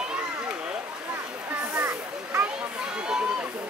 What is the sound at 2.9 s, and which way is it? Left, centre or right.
Run, centre.